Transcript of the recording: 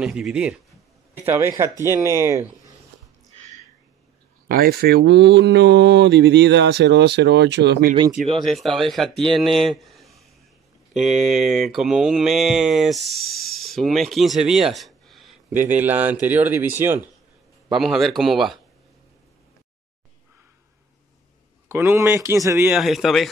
Es dividir. Esta abeja tiene AF1 dividida 0208 2022. Esta abeja tiene como un mes 15 días desde la anterior división. Vamos a ver cómo va. Con un mes 15 días esta abeja.